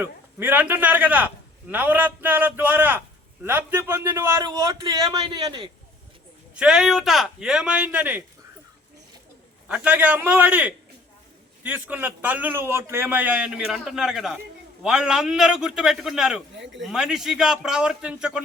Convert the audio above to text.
మీరు అంటున్నారు కదా, నవరత్నాల ద్వారా లబ్ధి పొందిన వారు ఓట్లు ఏమైనాయని, చేయూత ఏమైందని, అట్లాగే అమ్మఒడి తీసుకున్న తల్లులు ఓట్లు ఏమయ్యాయని మీరు అంటున్నారు కదా, వాళ్ళందరూ గుర్తుపెట్టుకున్నారు. మనిషిగా ప్రవర్తించకుండా.